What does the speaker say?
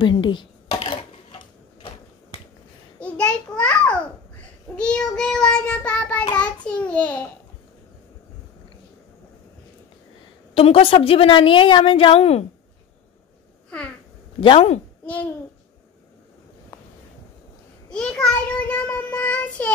भिंडी। इधर को आओ, गिरोगे वरना पापा डांटेंगे। तुमको सब्जी बनानी है या मैं जाऊं? हाँ। जाऊं? नहीं। ये खा लो ना मम्मा।